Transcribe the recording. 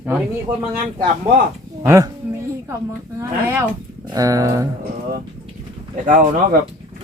บ่ได้มีคนมางานกรรมบ่ ฮะ มีเขามือแล้ว เออ แต่เก่าเนาะแบบ